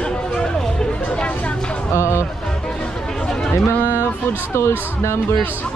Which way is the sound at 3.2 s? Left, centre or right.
Centre.